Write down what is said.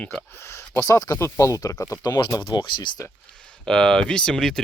Посадка тут полуторка, тобто можна вдвох сісти. 8 літрів.